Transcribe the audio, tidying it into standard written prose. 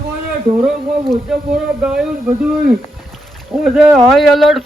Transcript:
ઢોરો મોટો મોટો ગાયો બધું હાઈ એલર્ટ.